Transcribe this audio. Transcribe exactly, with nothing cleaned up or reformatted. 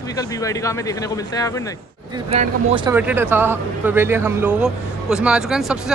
Vehicle B Y D का हमें देखने को मिलता है या फिर नहीं। जिस ब्रांड का मोस्ट अवेटेड था पवेलियन हम लोगों को, उसमें आ चुके हैं सबसे।